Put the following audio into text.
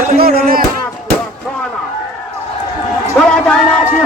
বলা যায় না কি।